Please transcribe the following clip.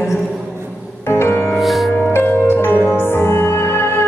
Te adoramos, Senhor.